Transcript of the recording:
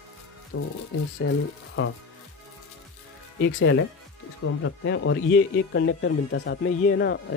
तो ये सेल, हाँ एक सेल है, तो इसको हम रखते हैं। और ये एक कंडक्टर मिलता है साथ में, ये है ना।